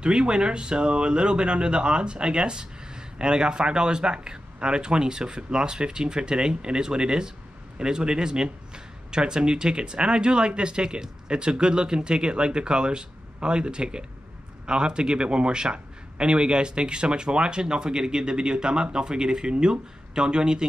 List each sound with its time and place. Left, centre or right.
0.0 s speech: right